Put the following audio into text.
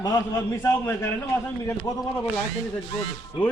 మీ సాగుకు మేము కావాలంటే మా సాగు మీకు పోత పోత యాక్సిడెంట్ చచ్చిపోవచ్చు.